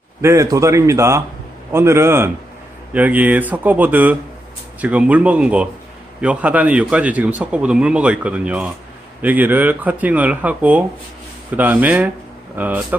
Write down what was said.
네, 도다리입니다. 오늘은 여기 석고보드 지금 물 먹은 곳, 요 하단에 여기까지 지금 석고보드 물 먹어 있거든요. 여기를 커팅을 하고 그 다음에